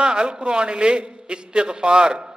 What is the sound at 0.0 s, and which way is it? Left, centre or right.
A man's voice, right.